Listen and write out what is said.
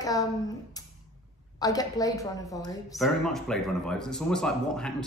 I get Blade Runner vibes. Very much Blade Runner vibes. It's almost like what happened